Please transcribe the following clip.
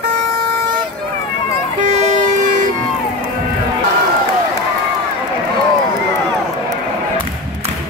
(no speech)